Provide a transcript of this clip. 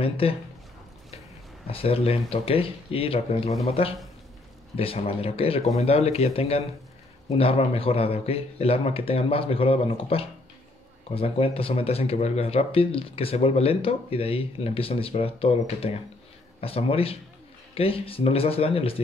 Hacer lento, ok, y rápidamente lo van a matar de esa manera, ok. Recomendable que ya tengan un arma mejorada, ok. El arma que tengan más mejorada van a ocupar. Como se dan cuenta, solamente hacen que vuelva rápido, que se vuelva lento, y de ahí le empiezan a disparar todo lo que tengan hasta morir, ok. Si no les hace daño, les